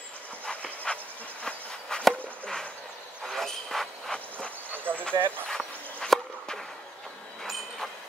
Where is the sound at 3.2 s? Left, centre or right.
Centre.